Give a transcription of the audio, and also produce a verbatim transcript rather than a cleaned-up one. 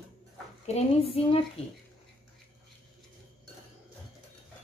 Cremezinho aqui.